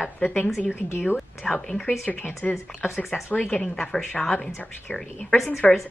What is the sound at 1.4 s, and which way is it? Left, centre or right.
A woman's voice, centre.